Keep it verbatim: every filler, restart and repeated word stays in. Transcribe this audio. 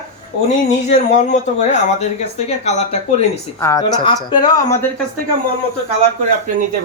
উনি নিজের মন মতো করে আমাদের কাছ থেকে কালারটা করে নিছে। কারণ আচ্ছা, আচ্ছা। আপনারাও আমাদের কাছ থেকে মন মতো কালার করে আপনি নিতে।